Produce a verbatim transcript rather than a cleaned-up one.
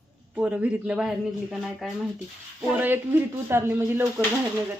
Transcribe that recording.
पोरं विहिरीतनं बाहेर निघली का नाही काय माहिती. पोरं एक विहिरीत उतारली म्हणजे लवकर बाहेर निघत.